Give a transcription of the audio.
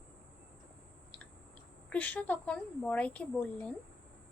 কৃষ্ণ তখন বড়াইকে বললেন।